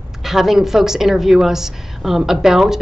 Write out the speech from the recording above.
Having folks interview us about